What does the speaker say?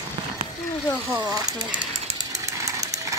There's a whole off.